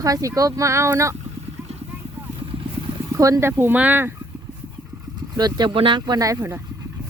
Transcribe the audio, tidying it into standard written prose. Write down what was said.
เขาสิกบมาเอาเนาะ คนแต่ผู้มา รถจะบ่นักบ่ได้เพิ่นว่า